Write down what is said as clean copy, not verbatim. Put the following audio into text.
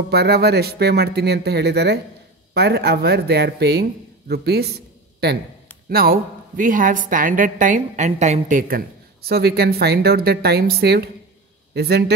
Per hour ಎಷ್ಟು pay ಮಾಡ್ತೀನಿ ಅಂತ ಹೇಳಿದ್ದಾರೆ? Per hour they are paying ₹10. Now we have standard time and time taken. So we can find out the time saved, isn't it?